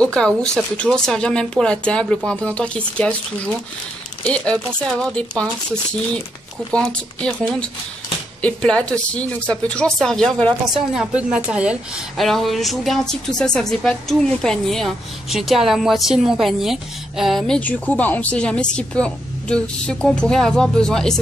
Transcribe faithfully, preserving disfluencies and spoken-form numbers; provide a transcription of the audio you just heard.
Au cas où, ça peut toujours servir même pour la table, pour un présentoir qui se casse toujours. Et euh, pensez à avoir des pinces aussi, coupantes et rondes, et plates aussi, donc ça peut toujours servir. Voilà, pensez à emmener un peu de matériel. Alors euh, je vous garantis que tout ça, ça faisait pas tout mon panier, hein. J'étais à la moitié de mon panier, euh, mais du coup, ben, on ne sait jamais ce qui peut, de ce qu'on pourrait avoir besoin. Et